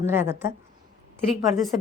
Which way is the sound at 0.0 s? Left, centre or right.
Centre.